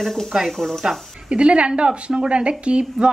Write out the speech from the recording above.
ഇത് കുക്കായിക്കോളൂ കേട്ടോ. ഇതിൽ രണ്ട് ഓപ്ഷനും കൂടെ ഉണ്ട്, കീപ്.